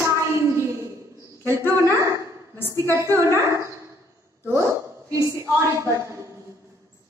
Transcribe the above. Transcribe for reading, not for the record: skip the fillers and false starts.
गाएंगे। खेलते हो ना, मस्ती करते हो ना? तो फिर से और एक बार करेंगे।